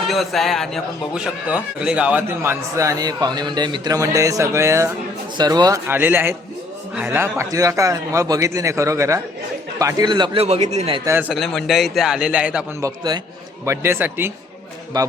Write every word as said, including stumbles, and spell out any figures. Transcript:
दिवस आहे आणि आपण बघू शकतो सगळे गावातील माणसं आणि पाहुणे मंडळी, मित्रमंडळी सगळे सर्व आलेले आहेत. आयला पाटील काका, तुम्हाला बघितले नाही खरोखर हा. पाटील लपले बघितले नाही. तर सगळे मंडळी इथे आलेले आहेत, आपण बघतोय बड्डेसाठी. बाबू.